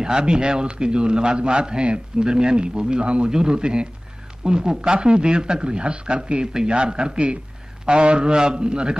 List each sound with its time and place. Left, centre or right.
0.0 s a man's voice: right